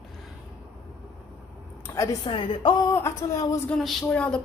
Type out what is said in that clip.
I decided, oh, actually I was gonna show y'all the